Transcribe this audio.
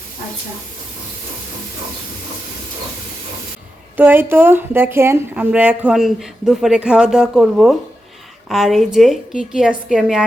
আচ্ছা, তো এই তো দেখেন আমরা এখন দুপুরে খাওয়া দাওয়া করব। আর এই যে কি কি আজকে আমি